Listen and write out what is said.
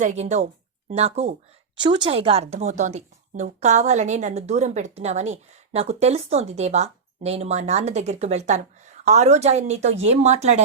జరిగిందో నాకు చూచాయిగా అర్థమవుతోంది. నువ్వు కావాలనే నన్ను దూరం పెడుతున్నావని నాకు తెలుస్తోంది దేవా. నేను మా నాన్న దగ్గరికి వెళ్తాను. ఆ రోజు ఆయన నీతో ఏం మాట్లాడారు?